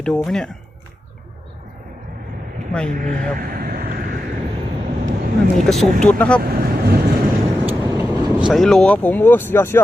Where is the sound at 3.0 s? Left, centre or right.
Right.